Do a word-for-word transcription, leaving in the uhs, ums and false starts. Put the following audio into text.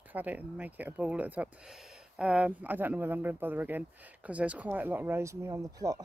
Cut it and make it a ball at the top. Um, I don't know whether I'm going to bother again because there's quite a lot of rosemary on the plot.